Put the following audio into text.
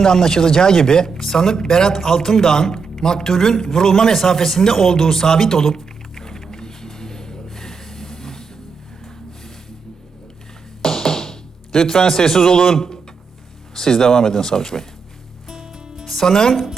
Anlaşılacağı gibi sanık Berat Altındağ'ın maktulün vurulma mesafesinde olduğu sabit olup Lütfen sessiz olun. Siz devam edin savcı bey. Sanığın